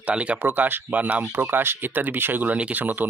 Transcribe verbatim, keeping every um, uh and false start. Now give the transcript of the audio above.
তালিকা প্রকাশ বা নাম প্রকাশ ইত্যাদি বিষয়গুলো নিয়ে কিছু নতুন।